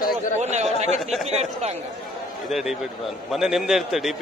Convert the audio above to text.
ಇದೇ DP ಮೊನ್ನೆ ನಿಮ್ದೇ ಇರುತ್ತೆ DP.